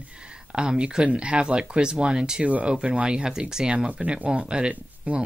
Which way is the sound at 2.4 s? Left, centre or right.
Right.